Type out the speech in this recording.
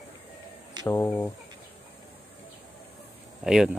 So ayun.